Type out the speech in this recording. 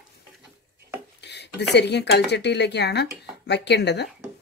ഇത് ശരിക്കും കൽച്ചട്ടിയിലേക്കാണ് വയ്ക്കേണ്ടത്.